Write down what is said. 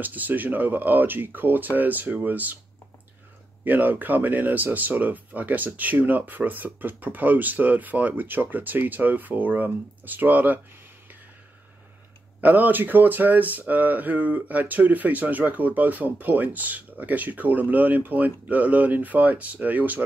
Decision over RG Cortez, who was, you know, coming in as a sort of, I guess, a tune-up for a proposed third fight with Chocolatito for Estrada. And RG Cortez, who had two defeats on his record, both on points, I guess you'd call them learning fights. He also had